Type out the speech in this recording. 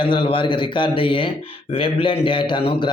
కేంద్రాల వారీగా రికార్డయ్యే వెబ్ల్యాండ్ డేటాను.